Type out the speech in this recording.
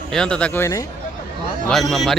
ఏమంత తక్కువైనాయి మరి?